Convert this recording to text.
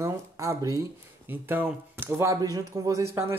Não abri. Então, eu vou abrir junto com vocês para nós.